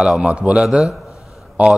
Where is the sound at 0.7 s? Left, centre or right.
Centre.